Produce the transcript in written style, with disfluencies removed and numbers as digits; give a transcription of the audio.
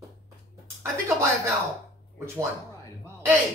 I think I'll buy a vowel. Which one? A.